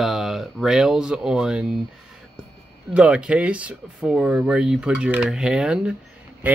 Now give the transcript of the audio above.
Rails on the case for where you put your hand.